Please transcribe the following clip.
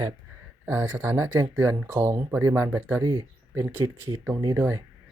บสถานะแจ้งเตือนของปริมาณแบตเตอรี่เป็นขีดขีดตรงนี้ด้วย